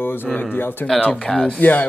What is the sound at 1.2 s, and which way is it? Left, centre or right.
Speech, centre.